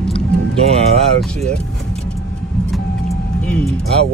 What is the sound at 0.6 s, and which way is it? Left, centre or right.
Speech, centre.